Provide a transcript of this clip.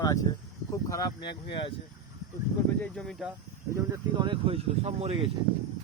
আছে, খুব খারাপ মেঘ হয়ে আছে। তো কী করবে যে এই জমিটা তিল অনেক হয়েছিল, সব মরে গেছে।